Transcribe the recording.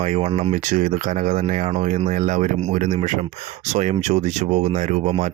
വണ്ണം വെച്ച് ഇത് കനക തന്നെയാണോ എന്ന് എല്ലാവരും ഒരു നിമിഷം സ്വയം ചോദിച്ചു പോകുന്ന രൂപമാറ്റം.